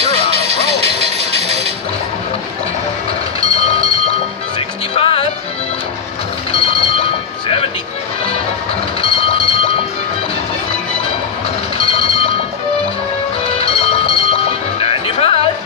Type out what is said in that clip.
You're on a roll. 65. 70. 95.